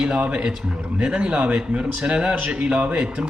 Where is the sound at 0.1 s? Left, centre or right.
Right.